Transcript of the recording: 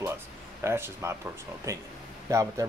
That's just my personal opinion. Now, with